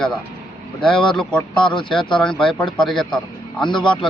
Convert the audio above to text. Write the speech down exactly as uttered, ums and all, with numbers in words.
కదా. డ్రైవర్లు కొడతారు, చేస్తారని భయపడి పరిగెత్తారు. అందుబాటులో.